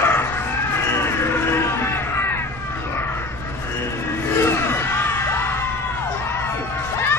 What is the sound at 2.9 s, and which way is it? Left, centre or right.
Crow, left.